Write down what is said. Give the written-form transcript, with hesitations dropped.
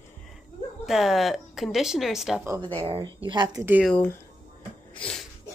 The conditioner stuff over there, you have to do.